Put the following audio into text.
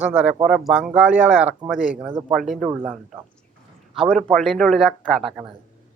എന്താ പറയുക, കുറേ ബംഗാളികളെ ഇറക്കുമതി ചെയ്യിക്കണത് പള്ളീന്റെ ഉള്ളിലാണ് കേട്ടോ. അവർ പള്ളീന്റെ ഉള്ളിലാണ് കിടക്കണത്.